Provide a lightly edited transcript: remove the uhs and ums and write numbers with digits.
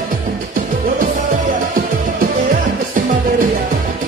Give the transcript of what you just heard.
Yo no sabía, te quedaste sin batería.